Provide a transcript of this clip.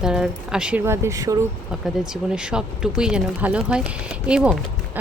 তারার আশীর্বাদের স্বরূপ আপনাদের জীবনের সবটুকুই যেন ভালো হয় এবং।